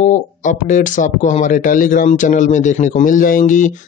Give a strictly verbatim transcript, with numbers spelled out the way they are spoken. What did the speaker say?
वो अपडेट्स आपको हमारे टेलीग्राम चैनल में देखने को मिल जाएंगी।